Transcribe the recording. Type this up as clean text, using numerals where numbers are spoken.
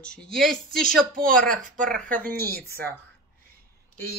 Есть еще порох в пороховницах. И